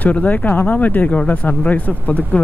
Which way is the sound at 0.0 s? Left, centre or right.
Left.